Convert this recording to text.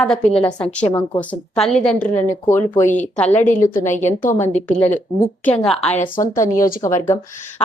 అనాథ పిల్లల సంక్షేమం కోసం తల్లిదండ్రులను కోల్పోయి తల్లడిల్లుతున్న ఎంతో మంది పిల్లలు, ముఖ్యంగా ఆయన సొంత నియోజకవర్గం.